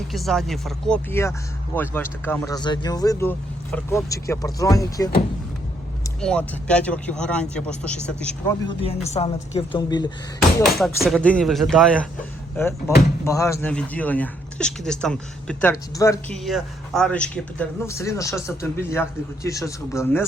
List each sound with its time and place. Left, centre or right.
0.1 s speech: centre
6.1 s speech: centre
8.8 s speech: left
10.6 s speech: centre
13.2 s speech: centre